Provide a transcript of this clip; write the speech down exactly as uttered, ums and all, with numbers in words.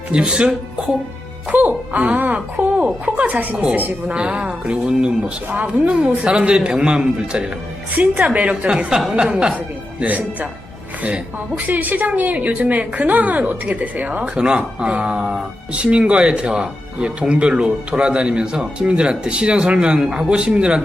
입술? 코? 코! 아, 코. 코가 자신 코. 있으시구나. 예, 그리고 웃는 모습. 아, 웃는 모습. 사람들이 백만 불짜리라고 해요. 진짜 매력적이세요. 웃는 모습이. 네. 진짜. 예. 아, 혹시 시장님 요즘에 근황은 어떻게 되세요? 근황, 아, 시민과의 대화, 이게 동별로 돌아다니면서 시민들한테 시정 설명하고 시민들한테.